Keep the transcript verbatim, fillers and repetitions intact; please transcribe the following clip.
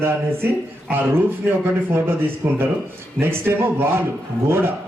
అనేసి ఆ రూఫ్ ని ఒకటి ఫోటో తీసుకుంటారు. నెక్స్ట్ ఏమో వాల్, గోడ.